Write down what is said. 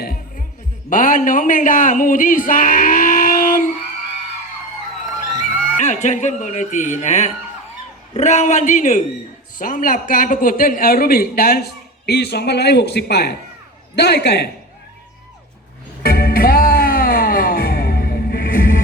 บ้านหนองแมงดาหมู่ที่3อ้าวเชิญขึ้นบนเวทีนะฮะ รางวัลที่1สำหรับการประกวดเต้นแอโรบิกแดนซ์ปี 2568 ได้แก่ บ้าน